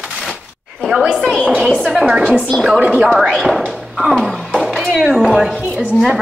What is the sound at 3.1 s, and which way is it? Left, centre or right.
Speech, centre.